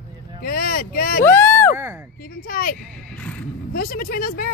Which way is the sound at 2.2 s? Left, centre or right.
Left.